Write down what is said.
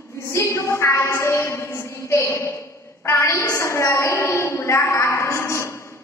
વિઝિટનું થાય છે વિઝિટેડ. પ્રાણી સંગ્રહાલયની મુલાકાત લીધી.